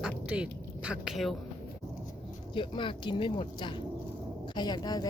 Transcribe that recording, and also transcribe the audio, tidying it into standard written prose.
อัปเดตผักเคล เยอะมากกินไม่หมดจ้ะ ใครอยากได้แวะ